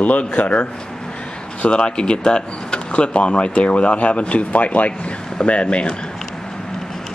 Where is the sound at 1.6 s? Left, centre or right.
Left.